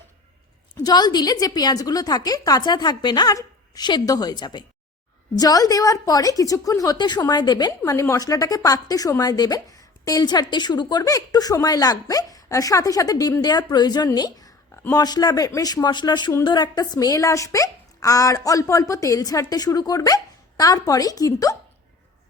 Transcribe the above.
জল দিলে যে পেঁয়াজগুলো থাকে কাঁচা থাকবে না আর সেদ্ধ হয়ে যাবে। জল দেওয়ার পরে কিছুক্ষণ হতে সময় দেবেন, মানে মশলাটাকে পাকতে সময় দেবেন। তেল ছাড়তে শুরু করবে, একটু সময় লাগবে। সাথে সাথে ডিম দেওয়ার প্রয়োজন নেই। মশলা বেশ মশলার সুন্দর একটা স্মেল আসবে আর অল্প অল্প তেল ছাড়তে শুরু করবে, তারপরেই কিন্তু।